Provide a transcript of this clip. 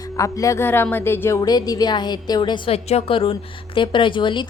आपल्या घरामध्ये जेवढे दिवे आहेत तेवढे स्वच्छ करून ते प्रज्वलित.